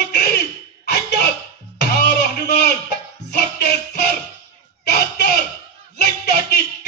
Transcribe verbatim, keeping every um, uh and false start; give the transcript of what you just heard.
सुग्रीव, अंगद और हनुमान सबके सर काटकर लंका की।